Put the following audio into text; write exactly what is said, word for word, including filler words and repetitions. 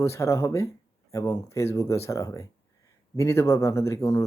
ছাড়া হবে এবং ফেসবুকেও ছাড়া হবে। বিনীতভাবে আপনাদেরকে অনুরোধ।